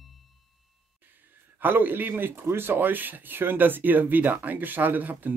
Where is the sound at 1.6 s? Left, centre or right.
Right.